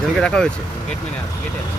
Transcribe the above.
জনকে রাখা হয়েছে। গেটম্যানে আছে, গেটে।